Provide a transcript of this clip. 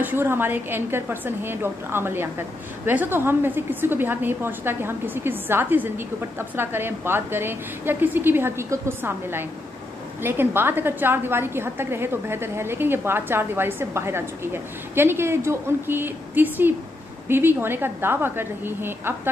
मशहूर हमारे एक एंकर पर्सन हैं डॉक्टर आमिर लियाकत। वैसे तो हम में से किसी को भी हक नहीं पहुंचता कि हम किसी की ज़ाती ज़िंदगी के ऊपर तबसरा करें, बात करें या किसी की भी हकीकत को सामने लाएं, लेकिन बात अगर चार दीवारी की हद तक रहे तो बेहतर है। लेकिन ये बात चार दीवारी से बाहर आ चुकी है, यानी कि जो उनकी तीसरी बीवी होने का दावा कर रही हैं, अब तक।